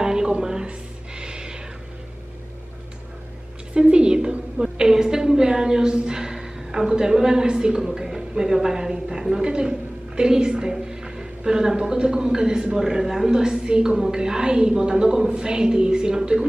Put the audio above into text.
Algo más sencillito. En este cumpleaños, aunque ustedes me vean así como que medio apagadita, no es que estoy triste, pero tampoco estoy como que desbordando así, como que ay, botando confeti, sino estoy como